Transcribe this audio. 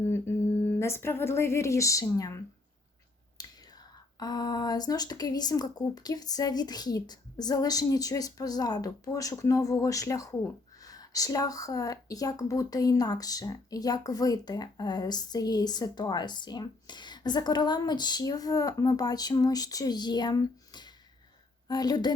Несправедливі рішення. Знову ж таки, вісімка кубків — це відхід, залишення чогось позаду, пошук нового шляху. Шлях, як бути інакше, як вийти з цієї ситуації. За королем мечів ми бачимо, що є людина.